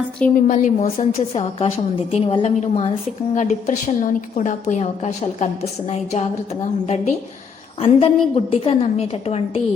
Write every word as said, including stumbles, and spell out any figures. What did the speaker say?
స్త్రీ మిమ్మల్ని మోసం చేసే అవకాశం ఉంది. దీనివల్ల మీరు మానసికంగా డిప్రెషన్లోనికి కూడా పోయే అవకాశాలు కనిపిస్తున్నాయి. జాగ్రత్తగా ఉండండి. అందరినీ గుడ్డిగా నమ్మేటటువంటి.